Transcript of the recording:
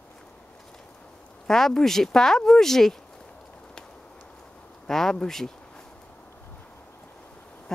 Pas bouger, pas bouger. Pas bouger.